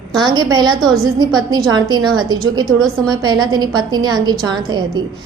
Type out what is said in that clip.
આ અંગે પહેલા તો અઝીઝની પત્ની જાણતી ન હતી. જો કે થોડો સમય પહેલા તેની પત્નીને આ અંગે જાણ થઈ હતી.